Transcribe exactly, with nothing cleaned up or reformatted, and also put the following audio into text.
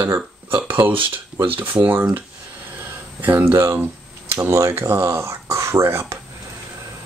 Center post was deformed, and um, I'm like, ah, oh, crap.